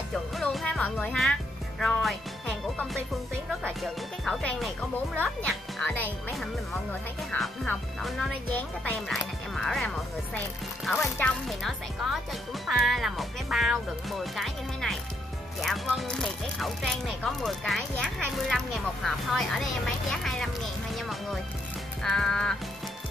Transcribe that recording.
Chuẩn luôn ha mọi người ha. Rồi, hàng của công ty Phương Tiến rất là chuẩn. Cái khẩu trang này có 4 lớp nha. Ở đây mấy mọi người thấy cái hộp không? Nó dán cái tem lại nè, em mở ra mọi người xem. Ở bên trong thì nó sẽ có cho chúng ta là một cái bao đựng 10 cái như thế này. Dạ vâng, thì cái khẩu trang này có 10 cái, giá 25.000 một hộp thôi. Ở đây em bán giá 25.000 thôi nha mọi người.